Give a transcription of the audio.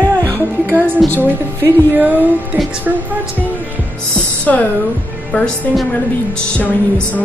I hope you guys enjoy the video. Thanks for watching. So, first thing I'm going to be showing you is some of